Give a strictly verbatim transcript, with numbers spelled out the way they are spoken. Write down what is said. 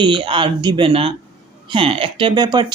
আর দিবে না। হ্যাঁ, একটা ব্যাপার।